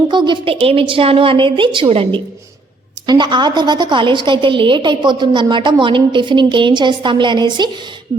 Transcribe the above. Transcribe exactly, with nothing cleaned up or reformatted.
ఇంకో గిఫ్ట్ ఏమిచ్చాను అనేది చూడండి. అండ్ ఆ తర్వాత కాలేజ్కి అయితే లేట్ అయిపోతుంది అనమాట. మార్నింగ్ టిఫిన్ ఇంకేం చేస్తాంలే అనేసి.